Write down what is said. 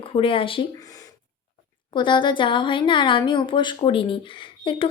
ঘুরে আসি। কোথাও তো যাওয়া হয় না, আর আমি উপোস করিনি, একটু।